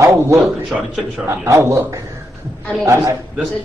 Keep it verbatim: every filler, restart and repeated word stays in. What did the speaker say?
I'll look. Look at the charter, check the charter. I- I'll look. I mean, I- I- That's,